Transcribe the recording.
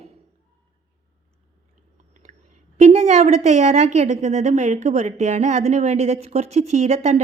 പിന്നെ ഞാൻ ഇവിടെ തയ്യാറാക്കി എടുക്കുന്നത് മെഴുക്ക് പുരട്ടിയാണ്. അതിനു വേണ്ടി ഇത് കുറച്ച് ചീരത്തണ്ട്.